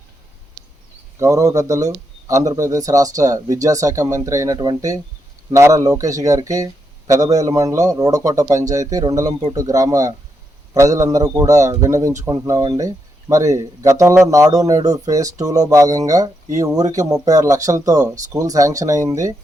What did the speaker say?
గౌరవ పెద్దలు ఆంధ్రప్రదేశ్ రాష్ట్ర విద్యాశాఖ మంత్రి అయినటువంటి నారా లోకేష్ గారికి పెదబయలు మండలం రూడకోట పంచాయతీ రొండలంపుట్టు గ్రామ ప్రజలందరూ కూడా విన్నవించుకుంటున్నామండి. మరి గతంలో నాడు నేడు ఫేజ్ 2లో భాగంగా ఈ ఊరికి 36 లక్షలతో స్కూల్ శాంక్షన్ అయింది.